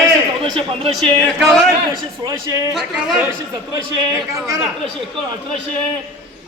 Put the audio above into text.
1400, 1500, 1500, 1600, 1600, 1700, 1751, 1800.